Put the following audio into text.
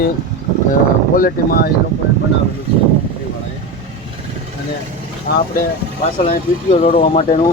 ક્વોલિટીમાં એ લોકોએ બનાવેલું છે કંપનીવાળાએ. અને આ આપણે પાછળ અહીં પીટીઓ જોડવા માટેનું.